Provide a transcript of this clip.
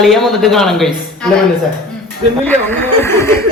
അളിയൻ വന്നിട്ട് കാണാം ഗൈസ്, അല്ലേ പൊന്നൂസേ?